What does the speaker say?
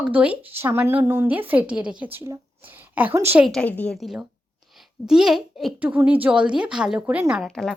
দই সামান্য নুন দিয়ে ফেটিয়ে রেখেছিল, এখন সেইটাই দিয়ে দিল। দিয়ে একটুখানি জল দিয়ে ভালো করে নাড়াটাড়া।